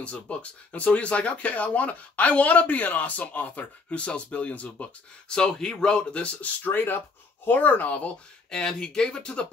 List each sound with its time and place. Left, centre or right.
0.0 s speech: left
5.3 s speech: centre
6.7 s speech: left
8.5 s speech: centre